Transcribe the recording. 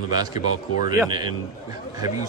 The basketball court, and have you